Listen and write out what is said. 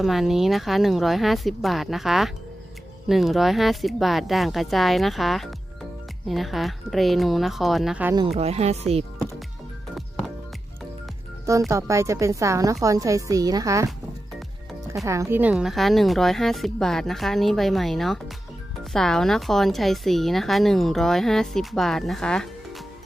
ประมาณนี้นะคะ150 บาทนะคะ150 บาทด่างกระจายนะคะ นี่นะคะเรนูนครนะคะ150ต้นต่อไปจะเป็นสาวนครชัยศรีนะคะ กระถางที่1นะคะ150 บาทนะคะอันนี้ใบใหม่เนาะ สาวนครชัยศรีนะคะ150 บาทนะคะ